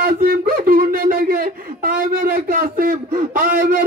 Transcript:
कासिम को ढूंढने लगे, आए मेरा कासिम, आए मेरा।